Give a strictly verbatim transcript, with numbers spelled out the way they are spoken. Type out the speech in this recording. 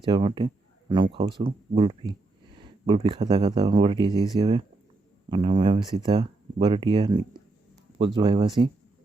જવા માટે. અને હું ખાઉં છું ગુલ્ફી. ગુલ્ફી ખાતા ખાતા અમે બરડિયા જઈએ છીએ હવે. અને અમે હવે સીધા બરડિયા પહોંચવા આવ્યા છીએ.